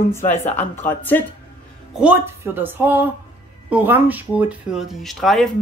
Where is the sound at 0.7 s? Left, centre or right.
Centre.